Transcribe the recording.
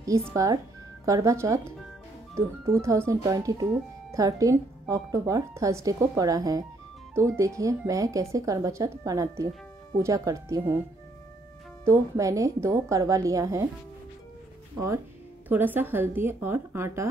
इस बार करवा चौथ 2022 13 अक्टूबर थर्सडे को पड़ा है। तो देखिए मैं कैसे करवा चौथ बनाती पूजा करती हूँ। तो मैंने दो करवा लिया है और थोड़ा सा हल्दी और आटा।